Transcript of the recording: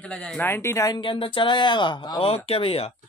चला जाएगा। 99 के अंदर चला जाएगा। हाँ। ओके भैया।